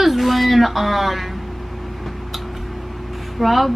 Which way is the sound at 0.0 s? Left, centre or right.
Centre.